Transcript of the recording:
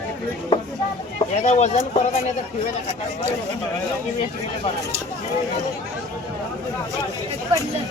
याचा वजन परत आणि याचा ठेवायचा. किती वेस्ट गेले बघा. पडलं.